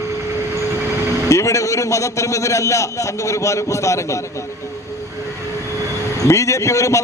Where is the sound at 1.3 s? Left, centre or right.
Left.